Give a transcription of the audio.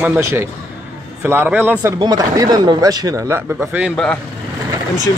ماشي اهي. في العربية اللانسر البومه تحديدا ما بيبقاش هنا، لا بيبقى فين بقى؟ امشي.